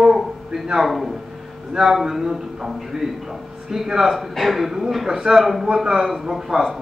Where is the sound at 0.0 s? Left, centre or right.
Centre.